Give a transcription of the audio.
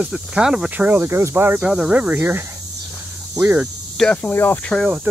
There's kind of a trail that goes by right by the river here. We are definitely off trail at